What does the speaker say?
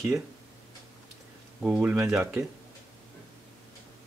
देखिए गूगल में जाके।